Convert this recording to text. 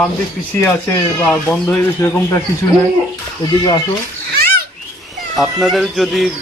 গ্রামটি পিছিয়ে আছে বা বন্ধ হয়ে গেছে সেরকমটা কিছু নেই। এদিকে আসো। আপনাদের যদি